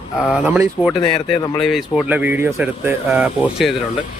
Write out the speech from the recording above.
നമ്മൾ ഈ സ്പോട്ട് നേരത്തെ നമ്മൾ ഈ സ്പോട്ടിലെ വീഡിയോസ് എടുത്ത് പോസ്റ്റ് ചെയ്തിട്ടുണ്ട്.